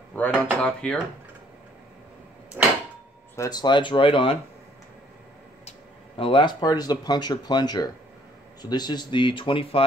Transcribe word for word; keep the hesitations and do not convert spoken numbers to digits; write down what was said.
Right on top here. So that slides right on. Now the last part is the puncture plunger. So this is the twenty-five.